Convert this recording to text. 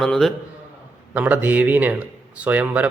കാണുന്നത് നമ്മുടെ ദേവീനെയാണ്, സ്വയംവര.